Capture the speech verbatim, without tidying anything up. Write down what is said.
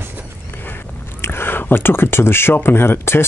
I took it to the shop and had it tested.